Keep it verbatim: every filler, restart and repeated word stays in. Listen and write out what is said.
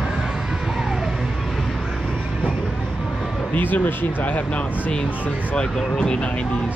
These are machines I have not seen since like the early nineties.